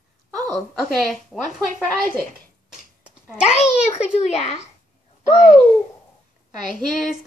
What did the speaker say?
Oh, okay. 1 point for Isaac. Dang, you could do that. Woo! All right, here's